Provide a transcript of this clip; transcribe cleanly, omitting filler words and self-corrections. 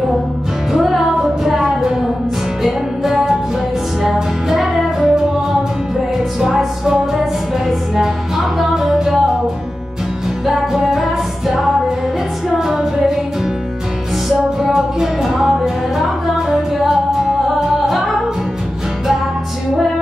Put all the patterns in their place now. Let everyone pay twice for their space now. I'm gonna go back where I started. It's gonna be so broken hearted. I'm gonna go back to where.